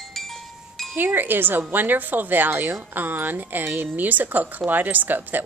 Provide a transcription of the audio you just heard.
Here is a wonderful value on a musical kaleidoscope that